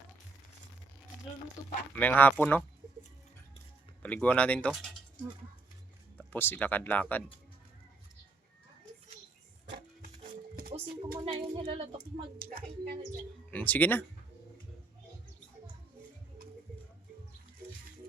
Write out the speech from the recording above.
Nagluluto pa. Mayang hapon, no? Paliguan natin to. Tapos ilakad-lakad. Usin ko muna yung niluluto ko. Magkain ka na dyan. Sige na.